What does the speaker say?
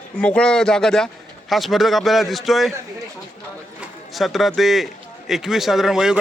मोकळं जागा द्या. हा स्पर्धक आपल्याला दिसतोय, 17 ते 21 साधारण वयोगट.